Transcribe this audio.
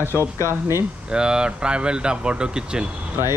Shop का name? Tribal the Bodo kitchen.